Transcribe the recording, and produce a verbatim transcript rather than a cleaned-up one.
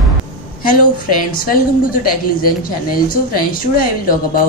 Hello friends, welcome to the Tech Legend channel. So friends, today I will talk about